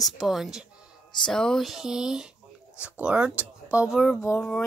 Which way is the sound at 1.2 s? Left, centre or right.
Centre.